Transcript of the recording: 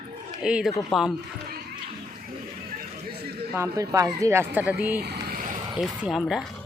এই দেখো পাম্প, পাম্পের পাশ দিয়ে রাস্তাটা দিয়েই এসছি আমরা।